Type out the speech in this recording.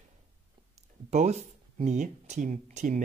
Both me, Team.